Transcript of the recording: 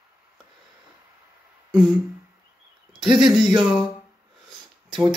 Dritte Liga.